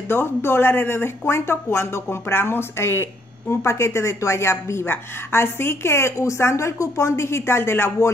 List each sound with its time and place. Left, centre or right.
0.1 s speech: left